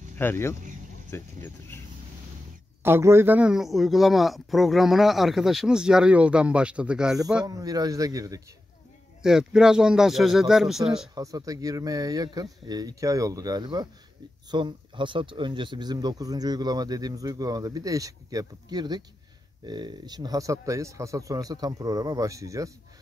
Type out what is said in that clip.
Her yıl zeytin getirir. Agroida'nın uygulama programına arkadaşımız yarı yoldan başladı galiba. Son virajda girdik. Evet, biraz ondan söz eder misiniz? Hasata girmeye yakın 2 ay oldu galiba. Son hasat öncesi bizim 9. uygulama dediğimiz uygulamada bir değişiklik yapıp girdik. Şimdi hasattayız. Hasat sonrası tam programa başlayacağız.